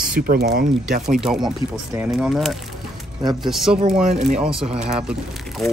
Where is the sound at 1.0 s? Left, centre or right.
Centre.